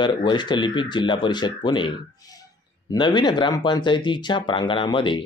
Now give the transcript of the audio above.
वरिष्ठ लिपिक, जिल्हा परिषद पुणे. नवीन ग्रामपंचायतीच्या प्रांगणामध्ये.